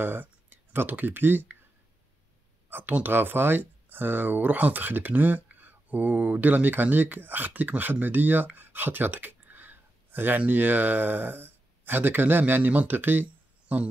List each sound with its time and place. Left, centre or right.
0.0 s speech: right
2.7 s speech: right